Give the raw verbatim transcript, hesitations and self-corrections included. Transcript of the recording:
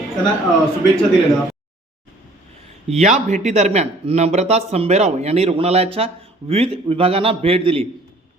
त्यांना अ, शुभेच्छा दिलेल्या. या भेटीदरम्यान नम्रता संभेराव यांनी रुग्णालयाच्या विविध विभागांना भेट दिली.